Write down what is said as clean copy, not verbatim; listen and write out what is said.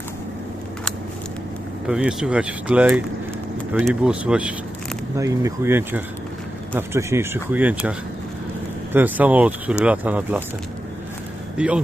Pewnie słychać w tle i pewnie było słychać na innych ujęciach, na wcześniejszych ujęciach ten samolot, który lata nad lasem. I on